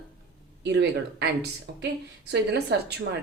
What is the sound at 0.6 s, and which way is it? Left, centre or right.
Speech, right.